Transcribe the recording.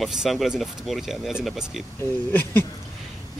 Sangura azi na football cyane, azi na basket.